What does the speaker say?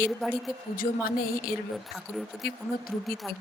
এর বাড়িতে পুজো মানেই এর ঠাকুরের প্রতি কোনো ত্রুটি থাকবে।